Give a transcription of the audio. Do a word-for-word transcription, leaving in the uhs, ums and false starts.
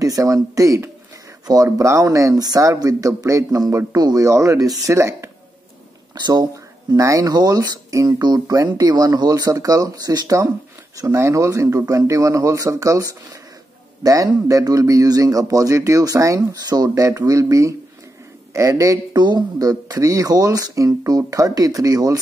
Seven teeth for brown and sharp with the plate number two we already select. So nine holes into twenty-one hole circle system. So nine holes into twenty-one hole circles. Then that will be using a positive sign, so that will be added to the three holes into thirty-three holes.